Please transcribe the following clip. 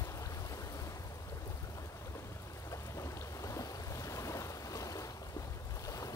(no speech)